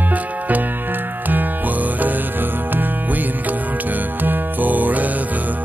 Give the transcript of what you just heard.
Whatever we encounter forever.